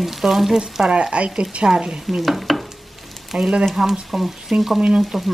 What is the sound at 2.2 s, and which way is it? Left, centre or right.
Stir, centre.